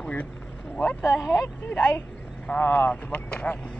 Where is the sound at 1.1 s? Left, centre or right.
Left.